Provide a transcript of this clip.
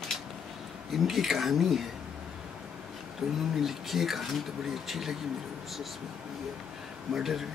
इनकी कहानी है तो उन्होंने लिखी है कहानी, तो बड़ी अच्छी लगी मेरे को, सस्पेंस भी है, मर्डर।